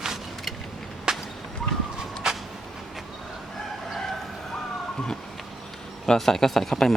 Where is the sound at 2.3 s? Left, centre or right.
Centre.